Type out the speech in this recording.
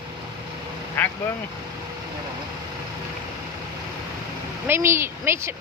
หักเบิ้ง ไม่มีไม่ใช่